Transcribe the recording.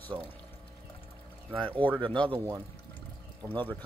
So, and I ordered another one from another